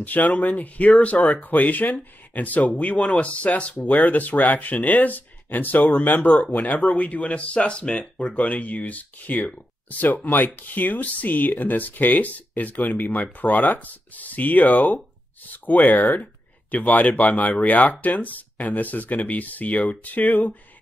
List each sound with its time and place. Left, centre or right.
0.0 s speech: left; by 8.4 s centre
8.4 s speech: left